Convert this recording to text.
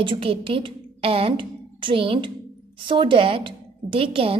Educated and trained so that they can.